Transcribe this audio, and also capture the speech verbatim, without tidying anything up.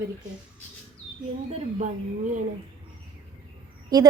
എന്തൊരു ഭംഗിയാണ്. ഇത്.